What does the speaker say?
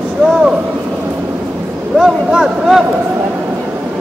Еще. Пробуй, Влад, пробуй.